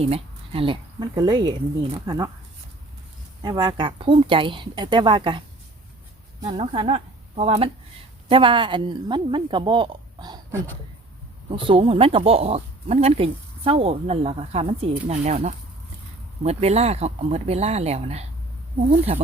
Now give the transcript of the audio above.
ไหมนั่นแหละ มันก็เลยอันนี้เนาะค่ะเนาะ แต่ว่ากะภูมิใจ แต่ว่ากะ นั่นเนาะค่ะเนาะ เพราะว่ามัน แต่ว่าอันมันก็บ่ สูงๆ มันก็บ่ออก มันก็เซานั่นล่ะค่ะ มันสินั่นแล้วเนาะ หมดเวลาเขา หมดเวลาแล้วนะ โอ้ยค่ะ